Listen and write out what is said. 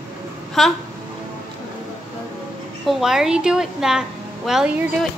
Huh? Well, why are you doing that? Well, you're doing.